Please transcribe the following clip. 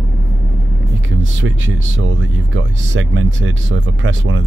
You can switch it so that you've got it segmented. So if I press one of